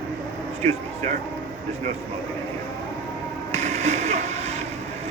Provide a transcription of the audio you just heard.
Excuse me, sir. There's no smoking in here.